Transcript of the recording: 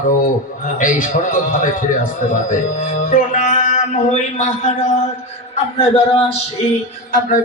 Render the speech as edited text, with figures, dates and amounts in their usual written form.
এই স্বর্গধামে ফিরে আসতে পারবে। প্রণাম হই মহারাজ, আমরা এবার আসি, আমরা।